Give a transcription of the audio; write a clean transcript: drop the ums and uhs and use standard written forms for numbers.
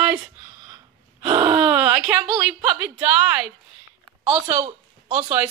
Guys, I can't believe Puppet died. Also, I